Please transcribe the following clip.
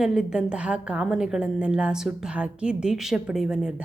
ನಲ್ಲಿದ್ದಂತಹ ಕಾಮನೆಗಳನ್ನೆಲ್ಲ ಸುಟ್ಟು ಹಾಕಿ ದೀಕ್ಷೆ ಪಡೆಯುವ ನಿರ್ಧಾರ.